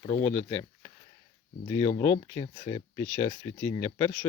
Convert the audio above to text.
Проводити дві обробки. Це під час цвітіння першої.